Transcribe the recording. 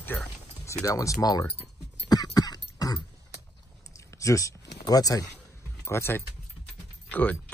There. See, that one's smaller. Zeus, go outside. Go outside. Good.